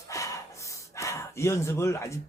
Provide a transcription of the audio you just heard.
이 연습을 아직.